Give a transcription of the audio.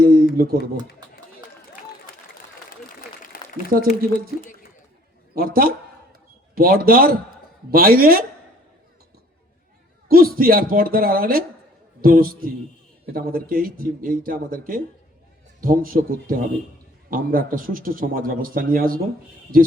এইগুলো করব। বুঝতে পারছেন কি বলছি? অর্থাৎ পর্দার বাইরে কুস্তি আর পর্দার আড়ালে দোস্তি। এটা আমাদেরকে এই থিম, এইটা আমাদেরকে ধ্বংস করতে হবে। আমরা একটা সুষ্ঠু সমাজ ব্যবস্থা নিয়ে আসবো যে।